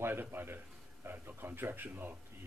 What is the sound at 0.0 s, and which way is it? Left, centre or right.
Speech, right.